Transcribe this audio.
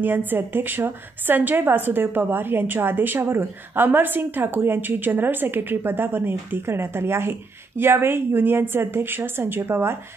युनियनचे अध्यक्ष संजय वासुदेव पवार यांच्या आदेशावरून अमरसिंग ठाकूर यांची जनरल सेक्रेटरी पदावर नियुक्ती करण्यात आली आहे. यावेळी युनियनचे अध्यक्ष संजय पवार.